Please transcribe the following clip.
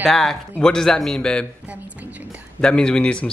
Back. What does that mean, babe? That means pink drink time. That means we need some